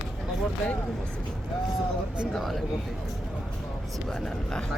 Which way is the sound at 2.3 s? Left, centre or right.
Centre.